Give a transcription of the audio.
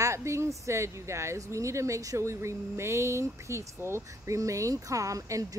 That being said, you guys, we need to make sure we remain peaceful, remain calm, and do